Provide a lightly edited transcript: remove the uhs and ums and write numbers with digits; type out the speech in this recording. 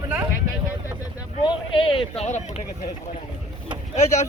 এই।